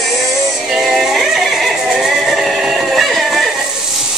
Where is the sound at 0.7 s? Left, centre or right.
Centre.